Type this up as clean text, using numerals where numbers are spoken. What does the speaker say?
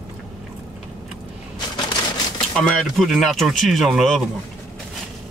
I'm gonna have to put the nacho cheese on the other one.